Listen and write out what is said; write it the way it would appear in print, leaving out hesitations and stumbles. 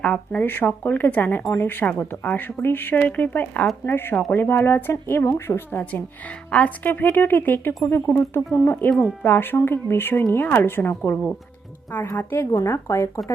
আপনাদের সকলকে জানাই অনেক স্বাগত। আশা করি ঈশ্বরের কৃপায় আপনার সকলে ভালো আছেন এবং সুস্থ আছেন। আজকের ভিডিওটিতে একটি খুবই গুরুত্বপূর্ণ এবং প্রাসঙ্গিক বিষয় নিয়ে আলোচনা করব। আর হাতে গোনা কয়েক কটা।